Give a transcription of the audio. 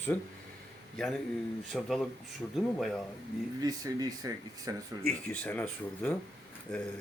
Yani sevdalık sürdü mü bayağı? 2 sene sürdü. 2 sene sürdü.